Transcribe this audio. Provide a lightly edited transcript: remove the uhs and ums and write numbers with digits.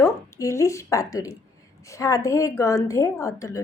ইলিশ পাতুরি, স্বাদে গন্ধে অতুলনীয়।